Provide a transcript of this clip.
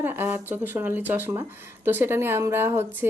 আর চোখে সোনালি চশমা। তো সেটা নিয়ে আমরা হচ্ছে।